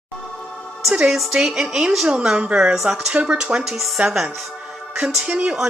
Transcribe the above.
Today's date in angel numbers, October 27th. Continue on.